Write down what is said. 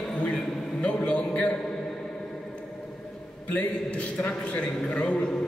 Will no longer play the structuring role.